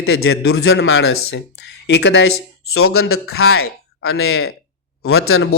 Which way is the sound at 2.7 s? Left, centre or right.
Left.